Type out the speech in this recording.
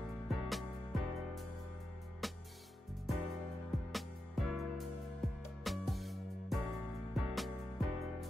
(no speech)